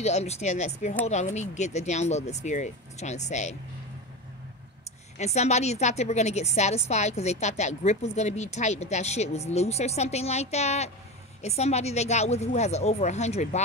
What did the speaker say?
To understand that, Spirit. Hold on, let me get the download that Spirit is trying to say. And somebody thought they were going to get satisfied because they thought that grip was going to be tight, but that shit was loose or something like that. It's somebody they got with who has over 100